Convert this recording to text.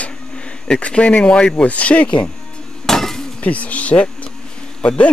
Explaining why it was shaking. Piece of shit. But then